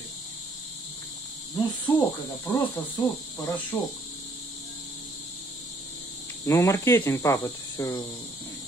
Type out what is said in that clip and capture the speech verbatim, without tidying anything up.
Ну сок это, просто сок, порошок. Ну, маркетинг, папа, это все.